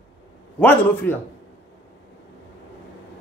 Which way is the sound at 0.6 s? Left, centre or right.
Centre.